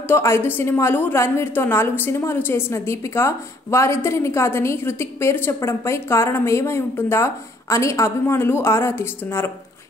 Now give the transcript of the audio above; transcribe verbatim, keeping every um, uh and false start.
తో ఐదు సినిమాలు, రణ్వీర్తో నాలుగు సినిమాలు చేసిన దీపిక వారిద్దరిని కాదని హృతిక్ పేరు చెప్పడంపై కారణం ఏమై ఉంటుందా అని అభిమానులు ఆరా తీస్తున్నారు.